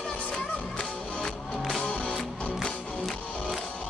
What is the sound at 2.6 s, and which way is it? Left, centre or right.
Music, centre.